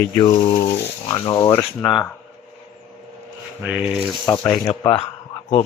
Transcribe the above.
Medyo ano oras na, may papahinga pa ako.